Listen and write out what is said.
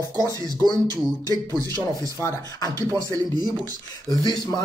Of course, he's going to take position of his father and keep on selling the Igbos. This man.